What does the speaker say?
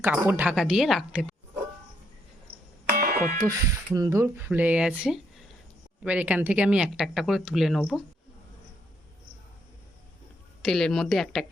কাপড় ঢাকা দিয়ে রাখতে। কত সুন্দর ফুলে গেছে। এবার এখান থেকে আমি একটা একটা করে তুলে নেব। তেলের মধ্যে একটা।